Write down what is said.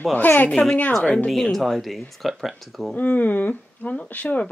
Well, hair coming out It's very neat and tidy. It's quite practical. I'm not sure about.